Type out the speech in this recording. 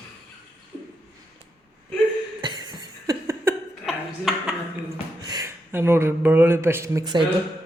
ನೋಡ್ರಿ, ಬೆಳ್ಳುಳ್ಳಿ paste mix ಆಯಿತು.